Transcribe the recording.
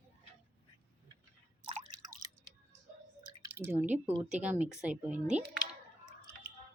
ఇదిగోండి, పూర్తిగా మిక్స్ అయిపోయింది.